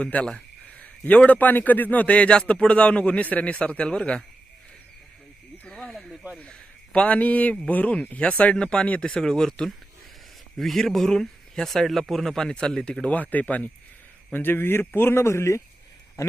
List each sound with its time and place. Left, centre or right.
0.0 s a man's voice: centre
5.6 s a sound: centre
6.4 s a man's voice: centre; by 15.6 s left